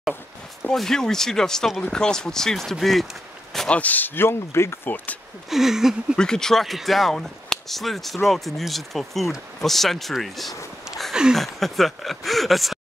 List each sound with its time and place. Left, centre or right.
0.7 s speech: centre
3.5 s speech: centre; by 4.9 s left
5.5 s speech: centre
6.1 s speech: centre
10.9 s a sound: centre
11.3 s speech: centre